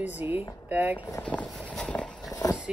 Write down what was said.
Z bag. You see.